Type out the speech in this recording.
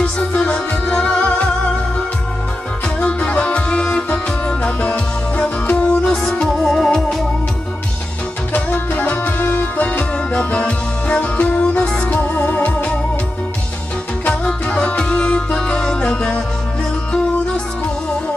Sătulă de drag, ca în prima clipă când abia ne-am cunoscut, ca în prima clipă când abia ne-am cunoscut, ca în prima clipă când abia ne-am cunoscut.